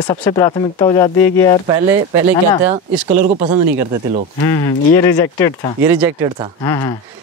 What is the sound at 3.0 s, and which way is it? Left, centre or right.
Speech, right.